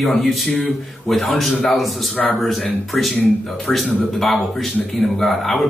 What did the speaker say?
On YouTube with hundreds of thousands of subscribers and preaching the Bible, preaching the kingdom of God. I would